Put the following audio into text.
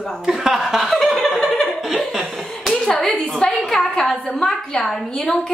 Então eu disse, vem cá a casa maquilhar-me e eu não quero.